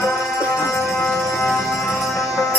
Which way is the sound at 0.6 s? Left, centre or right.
Centre.